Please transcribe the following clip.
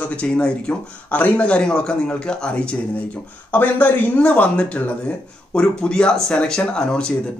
ഒക്കെ ചെയ്യുന്നതായിരിക്കും. അറിയുന്ന കാര്യങ്ങളൊക്കെ നിങ്ങൾക്ക് അറിയിച്ചു തരുന്നതായിരിക്കും. അപ്പോൾ എന്തായാലും ഇന്ന് വന്നിട്ടുള്ളത് ഒരു പുതിയ സെലക്ഷൻ അനൗൺസ് ചെയ്തിട്ടുണ്ട്.